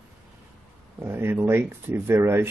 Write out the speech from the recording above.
In length, variation.